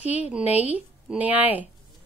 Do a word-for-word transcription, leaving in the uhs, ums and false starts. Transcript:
नई न्याय।